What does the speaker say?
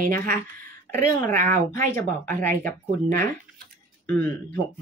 นะคะ เรื่องราวไพ่จะบอกอะไรกับคุณนะ หก